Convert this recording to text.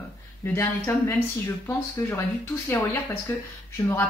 le dernier tome, même si je pense que j'aurais dû tous les relire parce que je me rappelle.